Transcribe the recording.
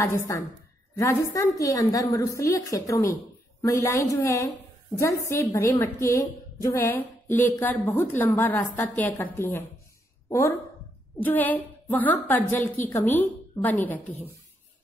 राजस्थान के अंदर मरुस्थलीय क्षेत्रों में महिलाएं जो है जल से भरे मटके जो है लेकर बहुत लंबा रास्ता तय करती हैं और जो है वहां पर जल की कमी बनी रहती है।